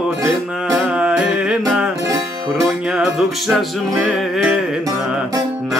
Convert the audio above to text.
Ένα-ένα χρόνια δοξασμένα. Να.